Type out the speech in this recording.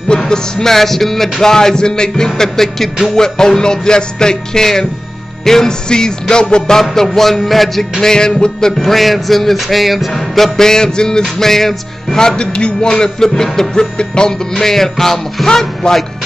With the smash and the guys, and they think that they can do it. Oh no, yes they can. MCs know about the one magic man with the grands in his hands, the bands in his mans. How did you want to flip it, to rip it on the man? I'm hot like